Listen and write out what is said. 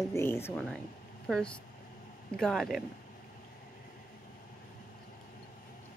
These when I first got him.